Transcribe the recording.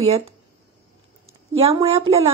यामुळे आपल्याला.